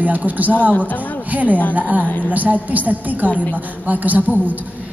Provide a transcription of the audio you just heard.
Koska sä laulat heleällä äänellä, sä et pistä tikarilla, vaikka sä puhut.